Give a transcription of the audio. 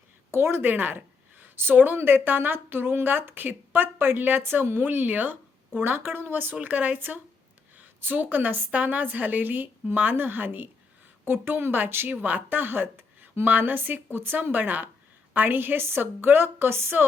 कोण देणार? सोडून देताना तुरुंगात खितपत पडल्याचं मूल्य कुणाकडून वसूल करायचं? चूक नसताना झालेली मानहानी, कुटुंबाची वाताहत, मानसिक कुचंबणा आणि हे सगळं कसं?